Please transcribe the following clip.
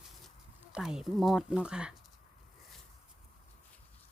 ไต่มอดเนาะค่ะ